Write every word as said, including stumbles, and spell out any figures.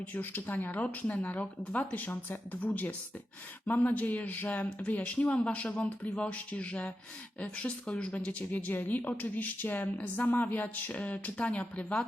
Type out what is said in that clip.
Już czytania roczne na rok dwa tysiące dwudziesty. Mam nadzieję, że wyjaśniłam Wasze wątpliwości, że wszystko już będziecie wiedzieli. Oczywiście zamawiać czytania prywatne.